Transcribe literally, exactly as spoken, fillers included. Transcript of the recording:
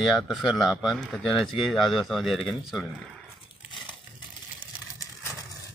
या तस्करला आपण त्याच्या नजीक आदिवासामध्ये या ठिकाणी सोडून देऊ.